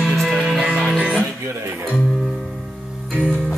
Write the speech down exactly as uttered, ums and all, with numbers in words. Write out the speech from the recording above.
Just tell you now, Michael, I ain't good at it.